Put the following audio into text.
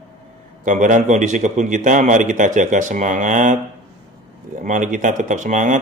Gambaran kondisi kebun kita, mari kita jaga semangat, mari kita tetap semangat.